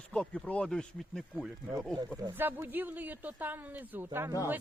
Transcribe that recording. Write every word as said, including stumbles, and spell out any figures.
Розкопки проводив в смітнику, як ми говоримо. За будівлею то там внизу. Там Так. ми.